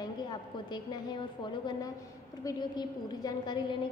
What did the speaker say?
आपको देखना है और फॉलो करना है। और वीडियो की पूरी जानकारी लेने।